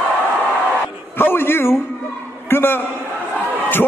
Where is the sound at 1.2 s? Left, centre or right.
Left.